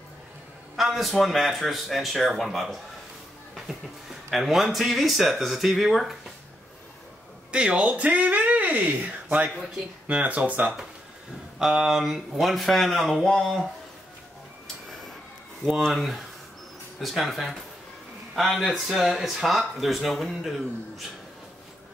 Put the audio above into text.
On this one mattress and share one Bible. And one TV set. Does the TV work? The old TV! Like, working. Nah, it's old style. One fan on the wall. One, this kind of fan. And it's hot. There's no windows.